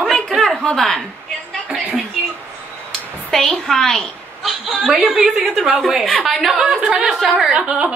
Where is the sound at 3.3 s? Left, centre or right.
Centre.